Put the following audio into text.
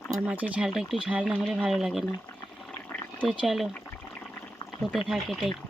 আর মাছের ঝালটা একটু ঝাল না হলে ভালো লাগে না। তো চলো হতে থাক এটা।